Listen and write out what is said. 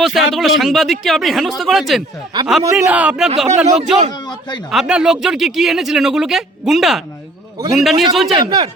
অবস্থায় এতগুলো সাংবাদিককে আপনি হেনস্থ করাচ্ছেন। আপনি না, আপনার লোকজন, আপনার লোকজন কি কি এনেছিলেন ওগুলোকে? গুন্ডা গুন্ডা নিয়ে চলছেন।